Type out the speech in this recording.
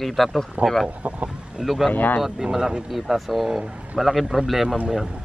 Kita to, di ba? Lugar mo to at di mo nakikita. So, malaking problema mo yan.